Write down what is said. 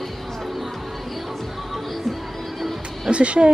It's a shame.